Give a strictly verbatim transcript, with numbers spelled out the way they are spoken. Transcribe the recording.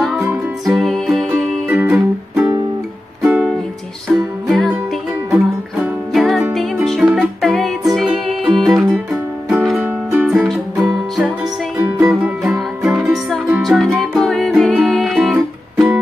字。要自信一點，頑強一點，全力備戰。讚頌和掌聲，我也甘心在你背面。